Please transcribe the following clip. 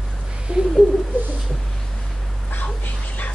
Aw, Amy.